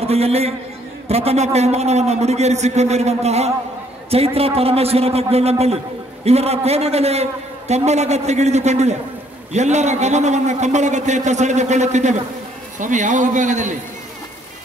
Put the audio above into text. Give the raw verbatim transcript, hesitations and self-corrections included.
ಸ್ಪರ್ಧೆಯಲ್ಲಿ ಪ್ರಥಮ ಬಹುಮಾನವನ್ನು ಮುಡಿಗೇರಿಸಿಕೊಂಡಿರುವಂತಹ ಚೈತ್ರ ಪರಮೇಶ್ವರ ಭಟ್ ಬೆಳ್ಳಂಪಳ್ಳಿ ಇವರ ಕೋಣಗಳು ಕಂಬಳಗದ್ದೆಗಿಳಿದುಕೊಂಡಿದೆ. ಎಲ್ಲರ ಗಮನವನ್ನು ಕಂಬಳಗದ್ದೆಯತ್ತ ಸೆಳೆದುಕೊಳ್ಳುತ್ತಿದ್ದೇವೆ. ಸ್ವಾಮಿ, ಯಾವ ವಿಭಾಗದಲ್ಲಿ?